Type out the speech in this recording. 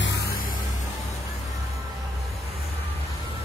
(no speech)